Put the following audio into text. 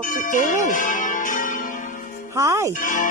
What's it doing? Hi.